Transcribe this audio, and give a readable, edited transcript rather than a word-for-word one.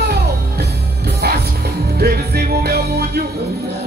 Ebizibu by'omunju.